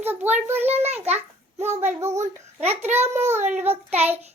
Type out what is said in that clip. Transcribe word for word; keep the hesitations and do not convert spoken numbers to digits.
तुमचं पोट भरलं नाही का मोबाईल बघून? रात्र मोबाईल बघताय.